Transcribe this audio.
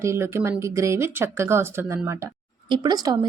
కర్రీలోకి మనకి గ్రేవీ చక్కగా వస్తుందన్నమాట. ఇప్పుడు స్టవ్ మీద